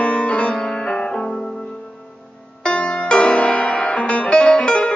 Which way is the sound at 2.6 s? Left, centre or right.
Left.